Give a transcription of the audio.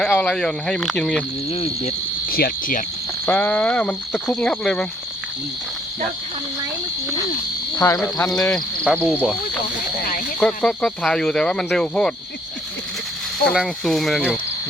เอาอะไรหย่อนให้มันกินเมื่อกี้ เบ็ดเขียดเขียด ป้ามันตะครุบงับเลยมัน เจ้าทันไหมเมื่อกี้น่ะ ถ่ายไม่ทันเลยปลาบูบ่ บอกให้ถ่ายให้ ก็ถ่ายอยู่แต่ว่ามันเร็วโพดกำลังซูมมันอยู่